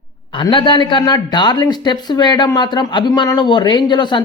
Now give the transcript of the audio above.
అన్నదానికన్నా darling steps వేయడం మాత్రం అభిమానులను ఓ రేంజ్లో.